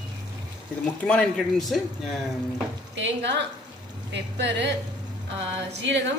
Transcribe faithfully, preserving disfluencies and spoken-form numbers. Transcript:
இது முக்கியமான இன்க்ரீடியன்ஸு தேங்காய், பெப்பரு, ஜீரகம்.